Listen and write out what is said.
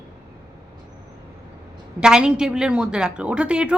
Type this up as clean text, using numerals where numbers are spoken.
Dining টেবিলের মধ্যে রাখলো, ওটা তো এঁটো।